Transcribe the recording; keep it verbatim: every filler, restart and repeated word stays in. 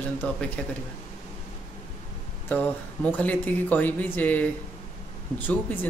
ପର୍ଯ୍ୟନ୍ତ ଅପେକ୍ଷା କରିବା। ତ ମୁଁ ଖାଲି ଏତିକି କହିବି ଯେ ଯେଉଁ ବି।